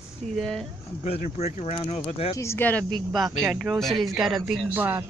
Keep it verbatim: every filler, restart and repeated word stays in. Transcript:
See that? I'm better break around over that. She's got a big backyard. Big Rosalie's got a big yes, back.